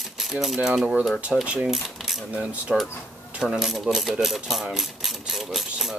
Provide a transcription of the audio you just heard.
Get them down to where they're touching and then start turning them a little bit at a time until they're snug.